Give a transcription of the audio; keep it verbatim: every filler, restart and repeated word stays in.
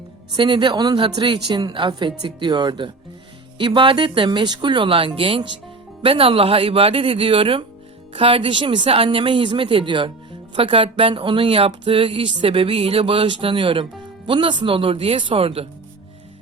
Seni de onun hatırı için affettik diyordu. İbadetle meşgul olan genç, ben Allah'a ibadet ediyorum, kardeşim ise anneme hizmet ediyor. Fakat ben onun yaptığı iş sebebiyle bağışlanıyorum. Bu nasıl olur diye sordu.